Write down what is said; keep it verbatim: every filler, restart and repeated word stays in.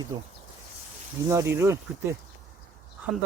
미나리를 그때 한 달.